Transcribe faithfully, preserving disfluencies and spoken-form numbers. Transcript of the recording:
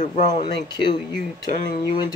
Raw and then kill you, turning you into.